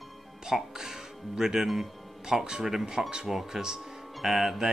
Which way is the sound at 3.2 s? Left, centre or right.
Centre.